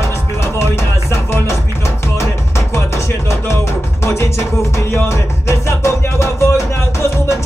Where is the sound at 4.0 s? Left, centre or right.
Left.